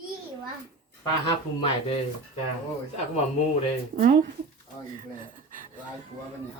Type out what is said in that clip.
ป้าห้าภูมิใหม่เด้จ้า โอ้ย อาก็มามู่เด้ เอ้า เอาอีกแล้วลายผัวมันนี่